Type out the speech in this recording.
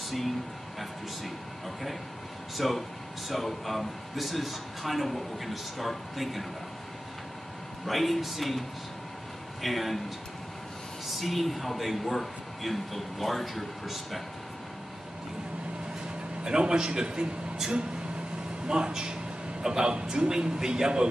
Scene after scene, okay? So this is kind of what we're going to start thinking about. Writing scenes and seeing how they work in the larger perspective. I don't want you to think too much about doing the yellow.